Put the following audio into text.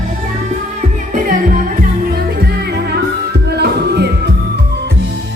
จ้ายังไม่เดินมาก็จำเนื้อไม่ได้นะคะมาร้องผิด